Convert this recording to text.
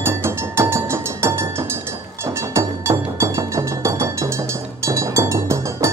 (no speech)